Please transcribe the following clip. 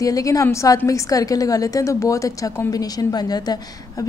है, लेकिन हम साथ मिक्स करके लगा लेते हैं तो बहुत अच्छा कॉम्बिनेशन बन जाता है। अभी।